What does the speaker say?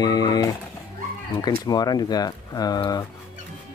Mungkin semua orang juga.